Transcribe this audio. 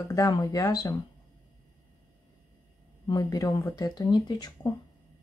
Когда мы вяжем, мы берем вот эту ниточку.